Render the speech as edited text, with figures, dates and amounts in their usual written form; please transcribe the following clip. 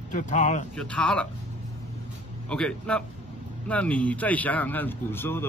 就塌了，就塌了。OK，那你再想想看，古时候的。